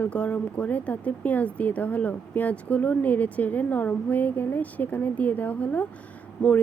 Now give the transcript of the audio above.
গরম করে তাতে পেঁয়াজ দিয়ে দেওয়া হলো। পেঁয়াজগুলো নেড়ে চেড়ে নরম হয়ে গেলে সেখানে দিয়ে দেওয়া হলো মরিচ।